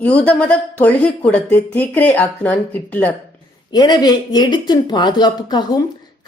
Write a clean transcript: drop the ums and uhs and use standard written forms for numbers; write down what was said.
யூத மத தொழுகை கூடத்தை தீக்கிரை ஆக்கினான் ஹிட்லர். எனவே எடித்தின் பாதுகாப்புக்காகவும்